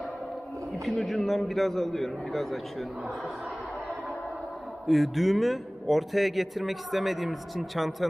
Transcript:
İpin ucundan biraz alıyorum, biraz açıyorum hafif. Düğümü ortaya getirmek istemediğimiz için çantanın